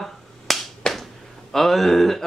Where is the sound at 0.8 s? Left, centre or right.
Centre.